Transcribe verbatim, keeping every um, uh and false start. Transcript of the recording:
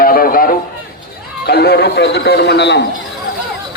యాదవ్ గారు, కల్లూరు, ప్రొద్దుటూరు మండలం.